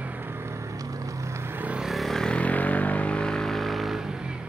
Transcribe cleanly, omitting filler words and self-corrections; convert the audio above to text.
(no speech)